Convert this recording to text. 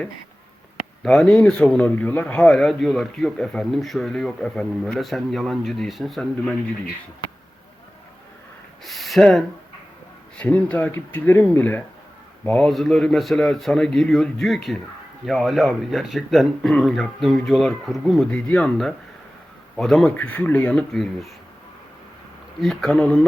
Daha neyini savunabiliyorlar? Hala diyorlar ki yok efendim şöyle, yok efendim öyle. Sen yalancı değilsin, sen dümenci değilsin. Senin takipçilerin bile bazıları mesela sana geliyor, diyor ki ya Ali abi gerçekten yaptığın videolar kurgu mu dediği anda adama küfürle yanıt veriyorsun. İlk kanalından.